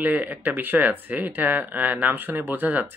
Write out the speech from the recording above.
একটা বিষয় আছে, এটা নাম শুনে বোঝা যাচ্ছে।